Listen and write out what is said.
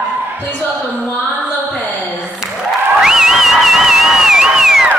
Please welcome Juan Lopez.